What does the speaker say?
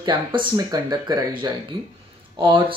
Campus में conduct कराई जाएगी और।